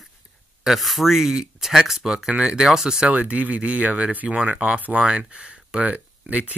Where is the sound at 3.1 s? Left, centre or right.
Right.